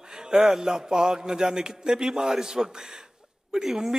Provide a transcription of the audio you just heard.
اے اللہ پاک، نہ جانے کتنے بیمار اس وقت بڑی امید۔